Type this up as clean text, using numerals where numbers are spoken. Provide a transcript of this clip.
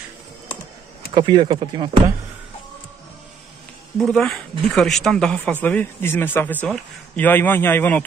Kapıyı da kapatayım hatta. Burada bir karıştan daha fazla bir diz mesafesi var. Yayvan yayvan.